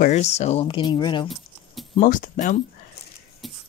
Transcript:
So I'm getting rid of most of them.